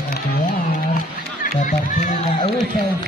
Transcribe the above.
Keluar sepertinya usai.